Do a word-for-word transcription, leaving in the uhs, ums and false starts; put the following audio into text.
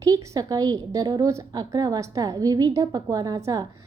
ठीक सकाळी दररोज अकरा वाजता विविध पक्वानाचा.